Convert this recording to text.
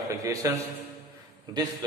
Fluctuations. This.